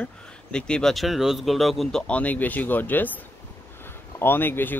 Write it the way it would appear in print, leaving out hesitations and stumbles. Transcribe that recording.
দেখতেই পাচ্ছেন রোজ গোল্ডটাও কিন্তু অনেক বেশি গর্জিয়াস, অনেক বেশি।